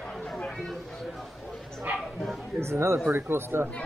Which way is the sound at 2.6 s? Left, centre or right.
Right.